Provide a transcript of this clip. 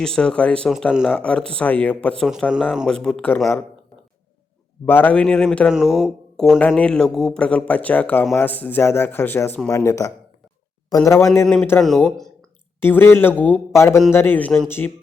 सहकारी संस्थांना अर्थसहाय्य, पतसंस्थांना मजबूत करणार. 12वे निर्णय मित्रांनो, कोंढाणे लघु प्रकल्पाच्या कामास ज्यादा खर्चास मान्यता. 15वा निर्णय मित्रांनो, तिवरे लघु पाटबंधारे योजनांची.